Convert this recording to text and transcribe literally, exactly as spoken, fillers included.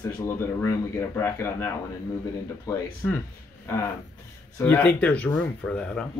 There's a little bit of room. We get a bracket on that one and move it into place. Hmm. Um, so that, You think there's room for that, huh?